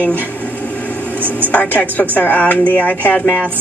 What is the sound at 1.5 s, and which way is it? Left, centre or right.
A woman's voice, left.